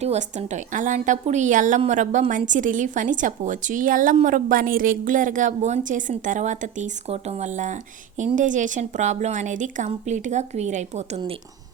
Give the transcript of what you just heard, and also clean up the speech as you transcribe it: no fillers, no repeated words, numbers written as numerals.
వస్తుంటాయి. అలాంటప్పుడు ఈ అల్లం మురబ్బా మంచి రిలీఫ్ అని చెప్పవచ్చు. ఈ అల్లం మురబ్బాని రెగ్యులర్గా భోంచేసిన తర్వాత తీసుకోవటం వల్ల ఇండైజెషన్ ప్రాబ్లం అనేది కంప్లీట్గా క్యూర్ అయిపోతుంది.